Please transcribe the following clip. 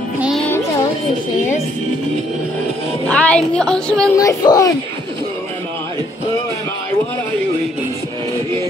Can you tell who she is? I'm the ultimate life form. Who am I? Who am I? What are you even saying?